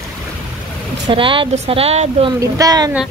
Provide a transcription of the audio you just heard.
Sarado, sarado ang bintana.